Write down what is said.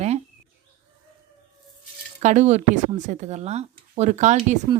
கடுகு 1 டீஸ்பூன் சேர்த்துக்கலாம். ஒரு 1/4 டீஸ்பூன்.